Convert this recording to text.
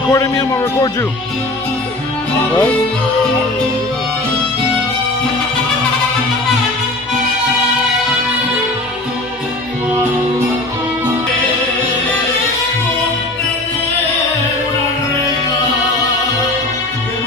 Recording me, I'm gonna record you. What?